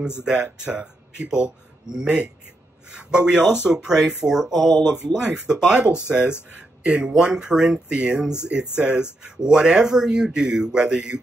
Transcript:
That people make. But we also pray for all of life. The Bible says in 1 Corinthians, it says, whatever you do, whether you